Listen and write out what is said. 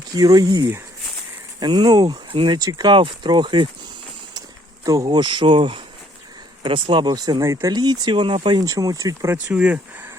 Рої. Ну, не чекав трохи того, що розслабився на італійці, вона по-іншому чуть працює.